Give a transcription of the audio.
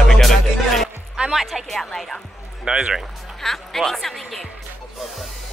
We gotta get I might take it out later. Nose ring. Huh? I need something new.